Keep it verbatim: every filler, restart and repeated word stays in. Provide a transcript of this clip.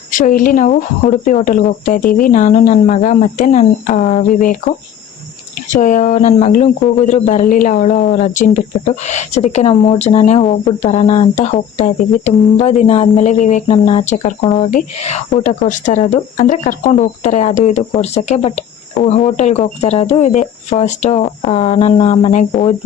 So ಇಲ್ಲಿ ನಾವು ಉಡುಪಿ ಹೋಟೆಲ್ಗೆ ಹೋಗ್ತಾ ಇದ್ದೀವಿ, ನಾನು, ನನ್ನ ಮಗ ಮತ್ತು ನನ್ನ ವಿವೇಕು. ಸೊ ನನ್ನ ಮಗಳನ್ನ ಕೂಗಿದ್ರು ಬರಲಿಲ್ಲ ಅವಳು, ಅವ್ರ ಅಜ್ಜಿನ ಬಿಟ್ಬಿಟ್ಟು. ಸೊ ಅದಕ್ಕೆ ನಾವು ಮೂರು ಜನನೇ ಹೋಗ್ಬಿಟ್ಟು ಬರೋಣ ಅಂತ ಹೋಗ್ತಾ ಇದ್ದೀವಿ. ತುಂಬ ದಿನ ಆದಮೇಲೆ ವಿವೇಕ್ ನಮ್ಮನ್ನ ಆಚೆ ಕರ್ಕೊಂಡು ಹೋಗಿ ಊಟ ಕೊಡಿಸ್ತಾ ಇರೋದು. ಅಂದರೆ ಕರ್ಕೊಂಡು ಹೋಗ್ತಾರೆ ಅದು ಇದು ಕೊಡ್ಸೋಕ್ಕೆ, ಬಟ್ ಹೋಟೆಲ್ಗೆ ಹೋಗ್ತಾ ಇರೋದು ಇದೇ ಫಸ್ಟು ನನ್ನ ಮನೆಗೆ ಹೋದ.